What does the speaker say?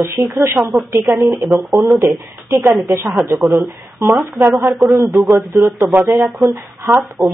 শীঘ্র সম্ভব টিকা নিন এবং অন্যদের টিকা নিতে সাহায্য করুন। মাস্ক ব্যবহার করুন, 2 গজ দূরত্ব বজায় রাখুন, হাত ও